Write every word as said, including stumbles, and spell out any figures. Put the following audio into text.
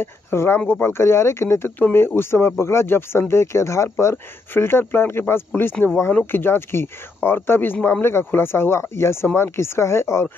रामगोपाल करियारे के नेतृत्व में उस समय पकड़ा जब संदेह के आधार पर फिल्टर प्लांट के पास पुलिस ने वाहनों की जांच की और तब इस मामले का खुलासा हुआ। यह सामान किसका है और।